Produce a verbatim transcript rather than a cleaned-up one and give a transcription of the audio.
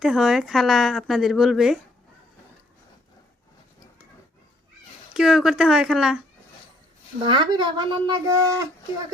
হয় খালা আপনাদের বলবে কিভাবে করতে হয় খালা। ভাবিরা বানান না গে। কিবা।